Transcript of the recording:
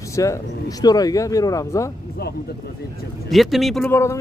3-4 oyga beraveramiz, a? Uzoq muddat bo'lsa. 7000 puli bor odam.